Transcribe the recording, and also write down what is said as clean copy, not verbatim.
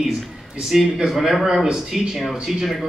You see, because whenever I was teaching to go.